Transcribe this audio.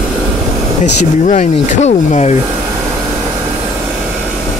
It should be running in cool mode.